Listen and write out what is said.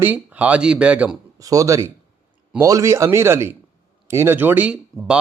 హాజీ బేగం సోదరి. మౌల్వీ అమీర్ అలీ, ఈయన జోడి.